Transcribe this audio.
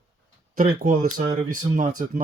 Три колеса R18.